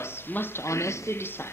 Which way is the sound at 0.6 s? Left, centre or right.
Left.